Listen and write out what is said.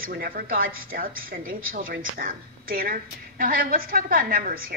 Whenever God stops sending children to them. Danner? Now, Heather, let's talk about numbers here.